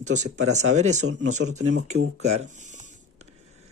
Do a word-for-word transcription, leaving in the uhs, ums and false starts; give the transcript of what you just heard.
Entonces, para saber eso, nosotros tenemos que buscar.